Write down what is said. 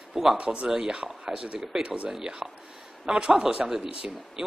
不管投资人也好，还是这个被投资人也好。那么创投相对理性的，因为。